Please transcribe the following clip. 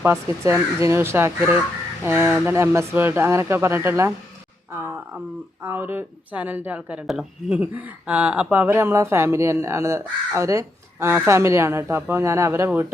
Pass kitchen, Jinu Shakir, എന്താണ് MS world അങ്ങനെയൊക്കെ പറഞ്ഞിട്ടുള്ള ആ ഒരു ചാനലിന്റെ ആൾക്കാരുണ്ടല്ലോ. അപ്പോൾ അവർ നമ്മളെ ഫാമിലി തന്നെയാണ്, അവർ ഫാമിലിയാണ് കേട്ടോ. അപ്പോൾ ഞാൻ അവരെ വീട്ടിൽ.